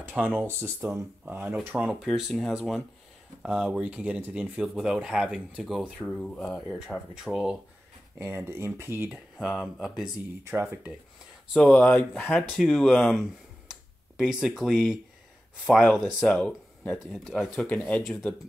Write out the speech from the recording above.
Tunnel system. I know Toronto Pearson has one where you can get into the infield without having to go through air traffic control and impede a busy traffic day. So I had to basically file this out. I took an edge of the